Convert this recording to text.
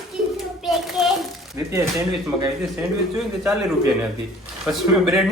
દીદીએ sandwich મગાવી હતી. Sandwich જોઈને તે 40 રૂપિયાની હતી. પછી મેં બ્રેડ.